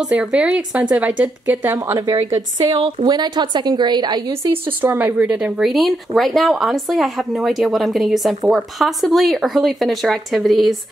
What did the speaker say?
They are very expensive. I did get them on a very good sale. When I taught second grade, I used these to store my Rooted in Reading. Right now, honestly, I have no idea what I'm going to use them for. Possibly early finisher activities.